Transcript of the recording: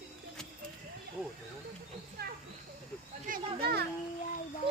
Oh,